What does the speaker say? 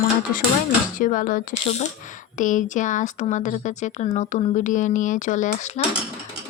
আছো সবাই? নিশ্চয়ই ভালো আছো সবাই। তো এই যে আজ তোমাদের কাছে একটা নতুন ভিডিও নিয়ে চলে আসলাম।